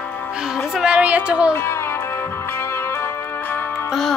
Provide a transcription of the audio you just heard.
Doesn't matter, you have to hold.